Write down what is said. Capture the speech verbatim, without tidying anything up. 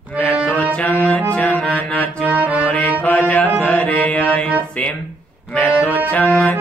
मैं तो चम चम नाचूं मोरे ख्वाजा घरे आए। सेम मैं तो चम।